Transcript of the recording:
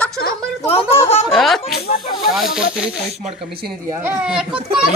Card ಕೊಡ್ತೀನಿ, swipe ಮಾಡ್ಕ. Machine ಇದೆಯಾ?